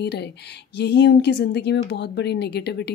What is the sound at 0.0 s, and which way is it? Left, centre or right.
Speech, left.